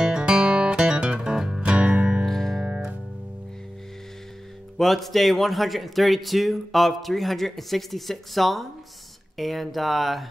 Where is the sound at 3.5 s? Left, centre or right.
Centre.